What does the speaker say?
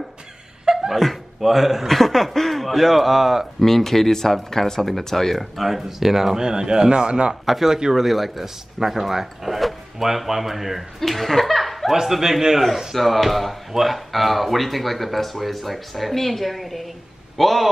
What? What? Yo, me and Katie have kind of something to tell you. All right, just You know? Come in, I guess. No, no. I feel like you really like this. Not going to lie. All right. Why am I here? What's the big news? So, what? What do you think the best way is say it? Me and Jeremy are dating. Whoa!